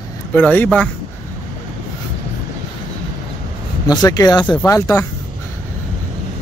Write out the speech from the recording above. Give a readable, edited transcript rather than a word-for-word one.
Pero ahí va. No sé qué hace falta.